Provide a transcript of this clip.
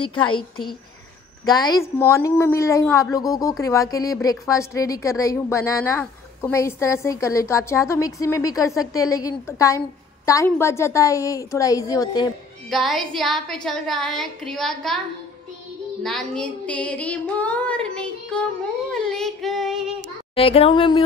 दिखाई थी। Guys morning में मिल रही हूँ आप लोगों को, क्रिवा के लिए ब्रेकफास्ट रेडी कर रही हूँ। बनाना को मैं इस तरह से ही कर लेती हूँ, आप चाहे तो मिक्सी में भी कर सकते हैं, लेकिन टाइम बच जाता है, ये थोड़ा इजी होते हैं। गाइस यहाँ पे चल रहा है क्रिवा का नानी तेरी मोरनी को मोल ले गए। बैकग्राउंड में।